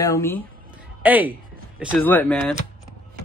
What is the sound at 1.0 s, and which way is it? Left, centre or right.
Speech, centre.